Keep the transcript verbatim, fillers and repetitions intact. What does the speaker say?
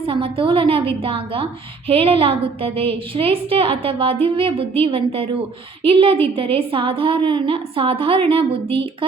ಸಮತೋಲನವಿದ್ದಾಗ ಹೇಳಲಾಗುತ್ತದೆ ಶ್ರೇಷ್ಠ ಅಥವಾ ದಿವ್ಯ ಬುದ್ಧಿವಂತರು, ಇಲ್ಲದಿದ್ದರೆ ಸಾಧಾರಣ ಸಾಧಾರಣ ಬುದ್ಧಿ.